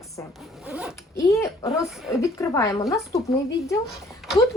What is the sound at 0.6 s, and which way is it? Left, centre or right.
Zipper, centre.